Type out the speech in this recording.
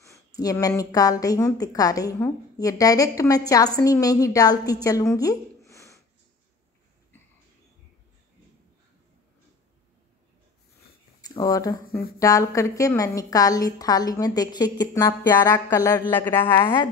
ये मैं निकाल रही हूँ, दिखा रही हूँ। ये डायरेक्ट मैं चाशनी में ही डालती चलूँगी। और डाल करके मैं निकाल ली थाली में। देखिए कितना प्यारा कलर लग रहा है।